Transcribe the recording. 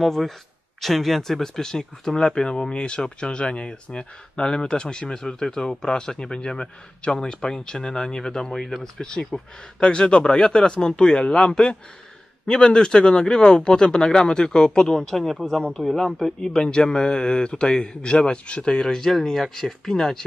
Czym więcej bezpieczników, tym lepiej, no bo mniejsze obciążenie jest, nie? No ale my też musimy sobie tutaj to upraszczać, nie będziemy ciągnąć pajęczyny na nie wiadomo ile bezpieczników. Także dobra, ja teraz montuję lampy. Nie będę już tego nagrywał, potem nagramy tylko podłączenie, zamontuję lampy i będziemy tutaj grzebać przy tej rozdzielni, jak się wpinać,